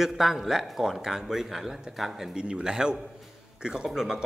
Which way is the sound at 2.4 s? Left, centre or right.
Right.